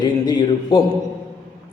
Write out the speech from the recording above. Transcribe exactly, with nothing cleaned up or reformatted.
தெரிந்து இருப்போம்.